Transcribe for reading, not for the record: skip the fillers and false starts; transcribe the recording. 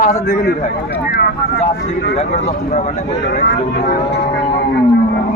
আচ্ছা দেখে নি ভাই, যা আছে দেখে নি ভাই, করে যত্ন করা।